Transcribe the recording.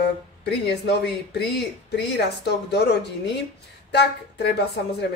priniesť nový prírastok do rodiny, tak treba samozrejme.